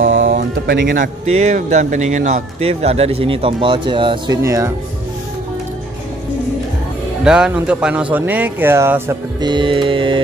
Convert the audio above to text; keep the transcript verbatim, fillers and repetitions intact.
Untuk pendingin aktif dan pendingin aktif ada di sini tombol switchnya ya. Dan untuk Panasonic ya seperti.